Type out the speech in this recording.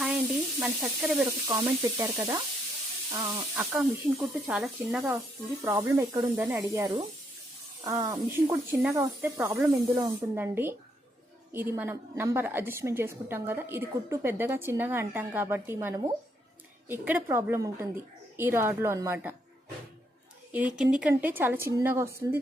Hi అండి, మన subscriber ఒక కామెంట్ పెట్టారు కదా, అక్క మిషన్ కుట్టు చాలా చిన్నగా వస్తుంది, ప్రాబ్లం ఎక్కడుందని అడిగారు. మిషన్ కుట్టు చిన్నగా వస్తే ప్రాబ్లం ఎందులో ఉంటుందండి? ఇది మనం నంబర్ అడ్జస్ట్మెంట్ చేసుకుంటాం కదా, ఇది కుట్టు పెద్దగా చిన్నగా అంటాం కాబట్టి మనము ఇక్కడ ప్రాబ్లం ఉంటుంది ఈ రాడ్లో అనమాట. ఇది కింది కంటే చాలా చిన్నగా వస్తుంది.